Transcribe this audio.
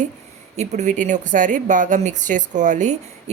ఇప్పుడు వీటిని ఒకసారి బాగా మిక్స్ చేసుకోవాలి.